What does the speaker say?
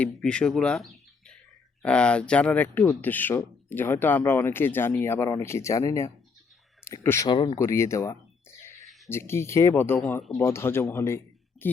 বিষয়গুলা জানার একটি উদ্দেশ্য যে হয়তো আমরা অনেকেই জানি, আবার অনেকেই জানি না, একটু স্মরণ করিয়ে দেওয়া যে কি খেয়ে বদহজম হলে কি।